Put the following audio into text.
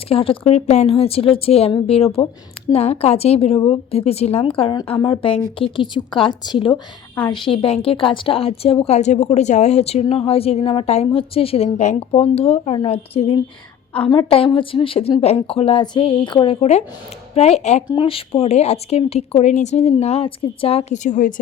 আজকে হঠাৎ করে প্ল্যান হয়েছিল যে আমি বেরোবো না, কাজেই বেরোবো ভেবেছিলাম, কারণ আমার ব্যাংকে কিছু কাজ ছিল। আর সেই ব্যাংকের কাজটা আজ যাবো কাল যাবো করে যাওয়াই হচ্ছিল না। হয় যেদিন আমার টাইম হচ্ছে সেদিন ব্যাংক বন্ধ, আর নয়তো যেদিন আমার টাইম হচ্ছে না সেদিন ব্যাংক খোলা আছে। এই করে করে প্রায় এক মাস পরে আজকে আমি ঠিক করে নিয়েছিলাম যে না, আজকে যা কিছু হয়েছে।